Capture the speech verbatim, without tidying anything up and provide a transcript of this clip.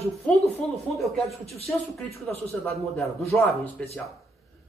O fundo, fundo, fundo, eu quero discutir o senso crítico da sociedade moderna, do jovem em especial.